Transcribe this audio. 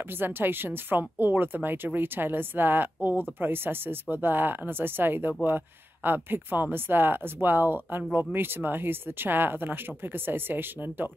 Representations from all of the major retailers there, all the processors were there, and as I say, there were pig farmers there as well, and Rob Mutimer, who's the chair of the National Pig Association, and Dr.